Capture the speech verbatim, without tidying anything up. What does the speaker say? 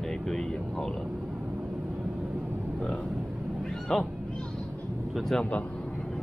玫瑰盐好了。对啊，好，就这样吧。